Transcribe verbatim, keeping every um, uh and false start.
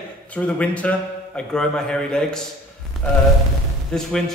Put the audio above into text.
Through the winter, I grow my hairy legs. Uh, this winter,